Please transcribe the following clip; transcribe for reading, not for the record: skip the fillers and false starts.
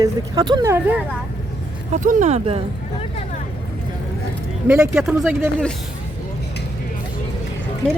Gezdik. Hatun nerede? Hatun nerede? Melek yatımıza gidebiliriz.